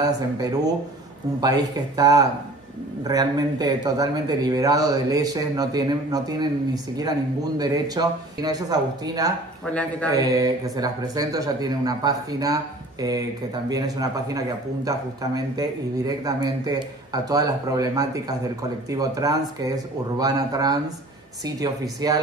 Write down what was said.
En Perú, un país que está realmente totalmente liberado de leyes, no tienen ni siquiera ningún derecho. Ella es Agustina. Hola, ¿qué tal? Que se las presento, ella tiene una página que también es una página que apunta justamente y directamente a todas las problemáticas del colectivo trans, que es Urbana Trans, sitio oficial.